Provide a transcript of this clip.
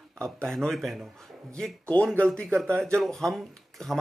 आप पहनो ही पहनो। ये कौन गलती करता है? चलो हम।